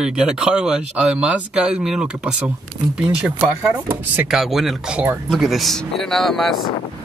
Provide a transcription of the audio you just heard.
Get a car wash. Además, guys, miren lo que pasó. Un pinche pájaro se cagó en el car. Look at this. Miren nada más.